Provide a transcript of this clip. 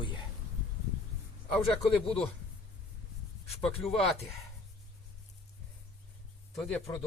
А вже коли буду шпаклювати, тоді продовжую.